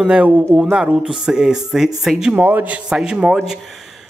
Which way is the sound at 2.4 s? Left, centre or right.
Right.